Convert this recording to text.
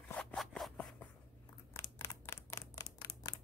(no speech)